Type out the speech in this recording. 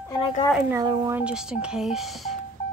And I got another one just in case.